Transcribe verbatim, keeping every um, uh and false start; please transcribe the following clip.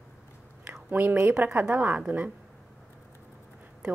Um e meio pra cada lado, né? Então,